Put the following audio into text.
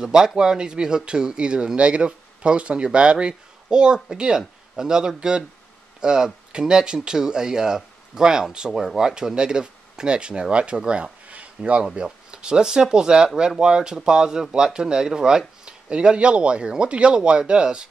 The black wire needs to be hooked to either the negative post on your battery or, again, another good connection to a ground somewhere, right? To a negative connection there, right? To a ground in your automobile. So that's simple as that. Red wire to the positive, black to the negative, right? And you got a yellow wire here. And what the yellow wire does,